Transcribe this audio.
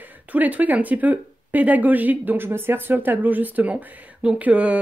Tous les trucs un petit peu pédagogiques, donc je me sers sur le tableau justement. Donc